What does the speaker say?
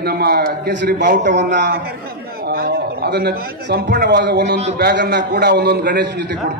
ನಮ್ಮ ಕೇಸರಿ ಬಾವುಟವನ್ನ ಅದನ್ನ ಸಂಪೂರ್ಣವಾದ ಒಂದೊಂದು ಬ್ಯಾಗನ್ನ ಕೂಡ ಒಂದೊಂದು ಗಣೇಶನ ಜೊತೆ ಕೊಡ್ತೀವಿ.